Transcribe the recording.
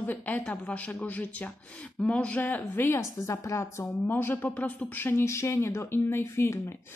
Etap waszego życia, może wyjazd za pracą, może po prostu przeniesienie do innej firmy.